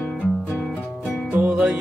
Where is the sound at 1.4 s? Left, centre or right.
Centre.